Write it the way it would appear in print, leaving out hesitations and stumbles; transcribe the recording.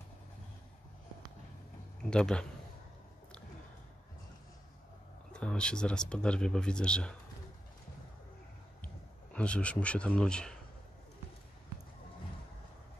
Dobra. To on się zaraz poderwie, bo widzę, że już mu się tam nudzi.